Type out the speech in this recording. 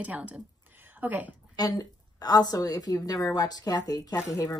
Talented. Okay. And also, if you've never watched Kathy Havermann